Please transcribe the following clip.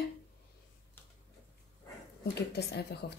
Und gebe das einfach auf